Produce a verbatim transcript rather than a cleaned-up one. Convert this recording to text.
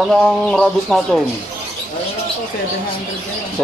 Ano ang rabbit natin? Ano lang po, seven hundred na yun.